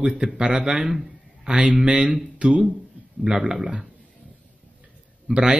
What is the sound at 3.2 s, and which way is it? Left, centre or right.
Speech, centre.